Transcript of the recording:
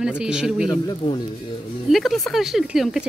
هنا حتى شي لوين. بلا bonnet يعني. اللي كتلصق، اش قلت لهم.